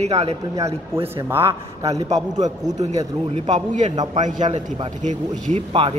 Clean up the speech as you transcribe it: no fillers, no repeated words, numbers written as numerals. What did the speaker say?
ကလည်း ပရီးမီးယားလိပွဲစဉ်မှာ ဒါလီဗာပူးအတွက်ဂိုးသွင်းခဲ့သလို လီဗာပူးရဲ့နောက်ပိုင်းရလက်တွေမှာ တကယ်ကိုအရေးပါတဲ့